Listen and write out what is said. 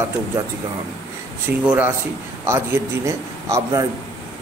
জাতক জাতিকা হন। সিংহ রাশি, আজকের দিনে আপনার